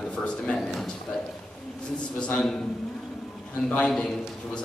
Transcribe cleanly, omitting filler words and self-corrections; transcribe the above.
The First Amendment, but since it was unbinding, it was